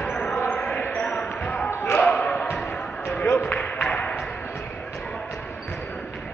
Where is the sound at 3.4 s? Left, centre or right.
Left.